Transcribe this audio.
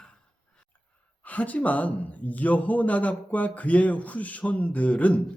하지만 여호나답과 그의 후손들은